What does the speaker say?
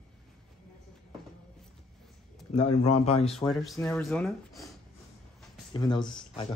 Nothing wrong buying sweaters in Arizona, even though it's like